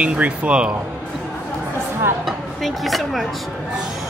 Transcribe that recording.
Angry Flo. It's hot. Thank you so much.